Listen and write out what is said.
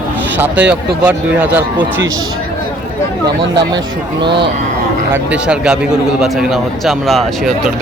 7ই October 2025 কেমন দামে শুকনো হাড্ডিসার গাভী গরুগুলো বাচ্চা কেনা হচ্ছে আমরা সে উত্তর।